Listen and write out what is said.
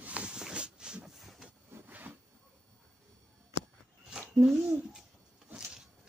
No.